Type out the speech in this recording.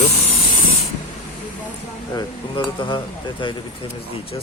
Evet, bunları daha detaylı bir temizleyeceğiz.